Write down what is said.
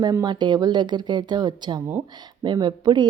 మేము మా టేబుల్ దగ్గరికి అయితే వచ్చాము. మేము ఎప్పుడు.